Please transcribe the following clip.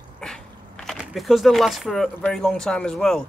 Because they'll last for a very long time as well.